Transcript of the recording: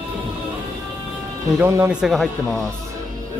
いろんなお店が入ってます。